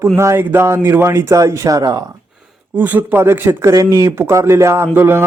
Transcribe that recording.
पुन्हा एकदा निर्वाणीचा इशारा. ऊस उत्पादक शेतकऱ्यांनी पुकारलेल्या आंदोलनाला.